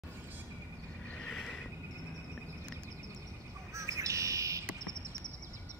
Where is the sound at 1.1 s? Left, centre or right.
Centre.